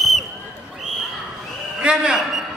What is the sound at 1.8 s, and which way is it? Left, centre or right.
Speech, centre.